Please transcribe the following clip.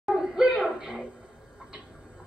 Videotape.